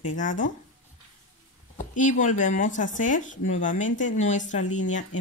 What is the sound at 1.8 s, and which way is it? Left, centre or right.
Speech, left.